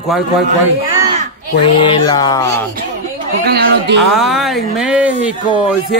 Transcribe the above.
¿Cuál? Cuela. Ah, en México. Sí.